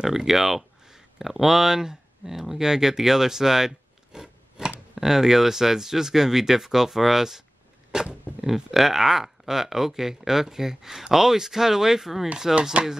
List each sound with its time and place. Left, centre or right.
0.0 s speech: centre
8.4 s speech: centre
12.8 s speech: right